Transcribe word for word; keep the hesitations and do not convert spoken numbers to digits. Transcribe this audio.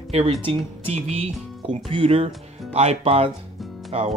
Everything, T V, computer, iPad, or